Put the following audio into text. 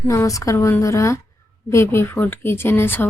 নমস্কার বন্ধুরা, baby food কিচেনে সবাই।